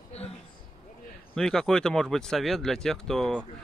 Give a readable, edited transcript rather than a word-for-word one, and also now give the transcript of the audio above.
Ну и какой-то, может быть, совет для тех, кто